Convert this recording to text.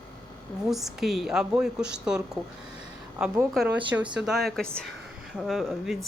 Вузький, або якусь шторку, або, коротше, ось сюди якось від.